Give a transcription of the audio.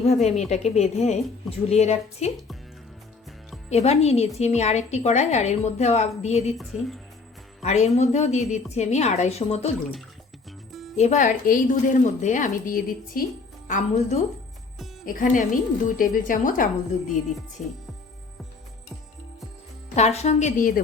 এইভাবে আমি এটাকে বেঁধে ঝুলিয়ে রাখছি। এবার নিয়ে নিয়েছি আমি আরেকটি কড়াই, আর এর মধ্যেও দিয়ে দিচ্ছি আমি 250 মতো দুধ। এবার এই দুধের মধ্যে আমি দিয়ে দিচ্ছি আমুল দুধ। এখানে আমি 2 টেবিল চামচ আমুল দুধ দিয়ে দিচ্ছি। তার সঙ্গে দিয়ে দেব।